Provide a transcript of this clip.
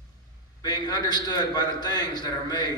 Being understood by the things that are made.